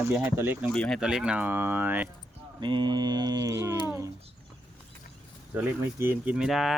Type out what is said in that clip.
น้องบีมให้ตัวเล็กน้องบีมให้ตัวเล็กหน่อย นี่ ตัวเล็กไม่กินกินไม่ได้